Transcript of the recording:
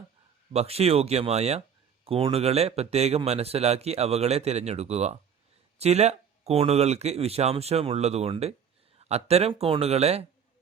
ഭക്ഷ്യയോഗ്യമായ കൂണുകളെ പ്രത്യേകം മനസ്സിലാക്കി അവകളെ തിരഞ്ഞെടുക്കുക. ചില കൂണുകൾക്ക് വിഷാംശമുള്ളതുകൊണ്ട് അത്തരം കൂണുകളെ.